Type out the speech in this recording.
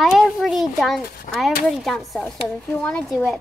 I have already done so. So if you want to do it,